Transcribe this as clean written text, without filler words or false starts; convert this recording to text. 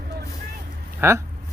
ฮะ